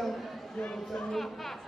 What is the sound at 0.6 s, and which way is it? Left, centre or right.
Speech, left.